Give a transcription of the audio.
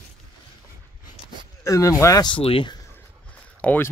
And then lastly, always